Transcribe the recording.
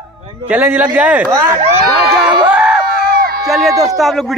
Challenge लग जाए। चलिए दोस्तों आप लोग।